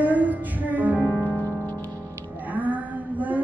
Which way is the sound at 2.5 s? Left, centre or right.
Right.